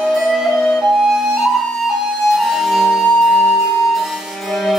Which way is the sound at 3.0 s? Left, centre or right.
Centre.